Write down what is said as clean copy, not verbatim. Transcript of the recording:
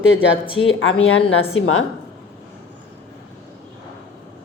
যাচ্ছি আমি আর নাসিমা।